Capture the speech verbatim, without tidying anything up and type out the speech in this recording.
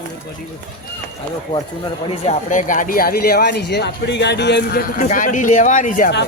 આ તો ફોર્ચ્યુનર પડી છે. આપણે ગાડી આવી લેવાની છે. આપણી ગાડી એમ કે. ગાડી લેવાની છે આપણે.